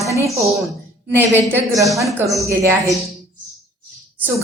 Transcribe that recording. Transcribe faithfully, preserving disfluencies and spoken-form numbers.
होऊन नैवेद्य ग्रहण करून गेले आहेत.